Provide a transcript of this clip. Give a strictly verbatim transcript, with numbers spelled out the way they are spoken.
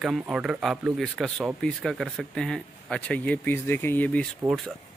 कम order आप लोग इसका सौ पीस का कर सकते हैं। अच्छा ये पीस देखें, ये भी स्पोर्ट्स।